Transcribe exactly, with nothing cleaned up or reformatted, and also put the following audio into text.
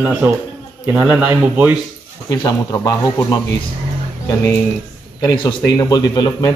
Na so kinahanglan na mo voice apil sa among trabaho pod, ma'am, is kaning kaning sustainable development.